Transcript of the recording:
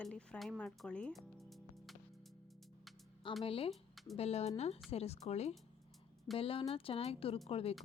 ಅಲ್ಲಿ ಫ್ರೈ ಮಾಡ್ಕೊಳ್ಳಿ. ಆಮೇಲೆ ಬೆಲ್ಲವನ್ನು ಸೇರಿಸ್ಕೊಳ್ಳಿ. ಬೆಲ್ಲವನ್ನು ಚೆನ್ನಾಗಿ ತುರಿದ್ಕೊಳ್ಬೇಕು.